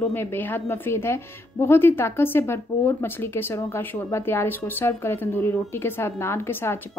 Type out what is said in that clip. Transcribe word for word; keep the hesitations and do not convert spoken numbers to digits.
में बेहद मुफीद है। बहुत ही ताकत से भरपूर मछली के सरों का शोरबा तैयार। इसको सर्व करें तंदूरी रोटी के साथ, नान के साथ।